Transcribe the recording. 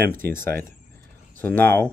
Empty inside. So now